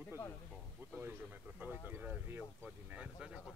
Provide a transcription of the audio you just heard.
Butta giù un po', butta giù che mentre fai Puoi tirare via un po' di merda.